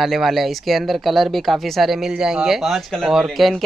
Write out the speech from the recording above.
आने वाले हैं। इसके अंदर कलर भी काफी सारे मिल जाएंगे। हाँ, 5 कलर। और कैन.